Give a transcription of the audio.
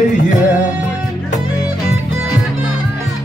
Yeah.